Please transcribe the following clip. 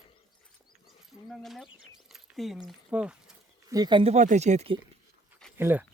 లేవు. పో, నీకు అందిపోతాయి చేతికి. వెళ్ళు.